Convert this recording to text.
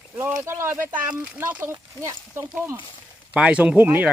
ลอยก็ลอยไปตามนอกทรงเนี่ยทรงพุ่ม ปลายทรงพุ่มนี่แหละ